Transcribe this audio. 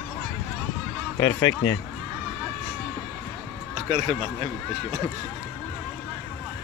Perfektne. Akurát chrbát, nevím, Pešo.